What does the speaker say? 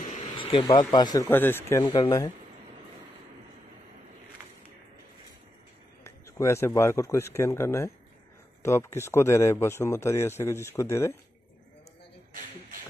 उसके बाद पार्सल को ऐसे स्कैन करना है, इसको ऐसे बारकोड को स्कैन करना है। तो आप किसको दे रहे हैं, बसुमतारी ऐसे जिसको दे रहे।